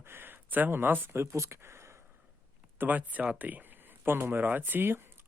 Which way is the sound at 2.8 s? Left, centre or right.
Right.